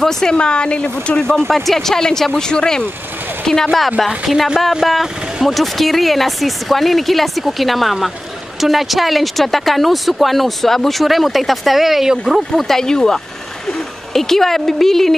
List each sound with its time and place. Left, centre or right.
0.0 s speech: centre
4.8 s speech: centre
12.5 s speech: centre